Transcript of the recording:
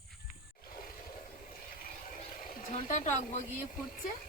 ঝোলটা টকবগিয়ে ফুটছে।